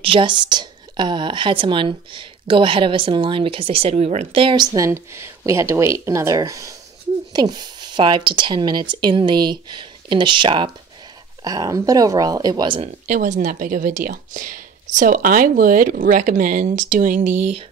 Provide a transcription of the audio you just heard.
Just had someone go ahead of us in line because they said we weren't there. So then we had to wait another, I think, 5 to 10 minutes in the shop. But overall, it wasn't that big of a deal. So I would recommend doing the